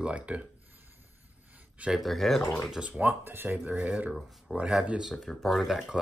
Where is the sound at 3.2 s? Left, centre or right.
Right.